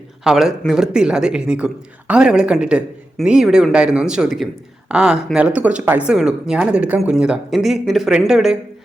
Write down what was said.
അവൾ നിവൃത്തിയില്ലാതെ എഴുന്നേക്കും. അവരവളെ കണ്ടിട്ട് നീ ഇവിടെ ഉണ്ടായിരുന്നു എന്ന് ചോദിക്കും. ആ, നിലത്ത് കുറച്ച് പൈസ വീണു, ഞാനതെടുക്കാൻ കുഞ്ഞതാ. എന്തി നിന്റെ ഫ്രണ്ട് എവിടെ?